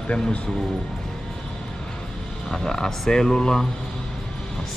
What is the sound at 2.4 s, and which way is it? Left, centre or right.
Speech, centre.